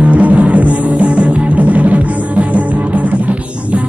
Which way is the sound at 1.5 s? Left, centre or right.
Right.